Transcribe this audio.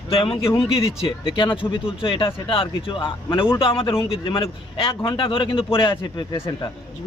তো এমনকি হুমকি দিচ্ছে যে কেন ছবি তুলছো, এটা সেটা আর কিছু, মানে উল্টো আমাদের হুমকি দিচ্ছে। মানে 1 ঘন্টা ধরে কিন্তু পড়ে আছে পেশেন্টটা।